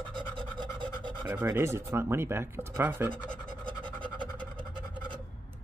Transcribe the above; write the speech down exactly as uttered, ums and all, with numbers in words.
Whatever it is, it's not money back, it's profit.